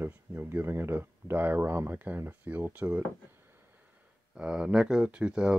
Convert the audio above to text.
Of, you know, giving it a diorama kind of feel to it. NECA 2000.